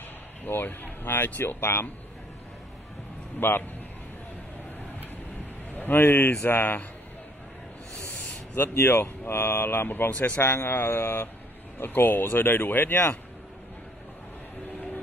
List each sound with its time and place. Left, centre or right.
0.5 s speech: left
3.3 s speech: left
5.8 s speech: left
8.7 s speech: left
9.0 s speech: left
10.1 s speech: left
10.6 s speech: left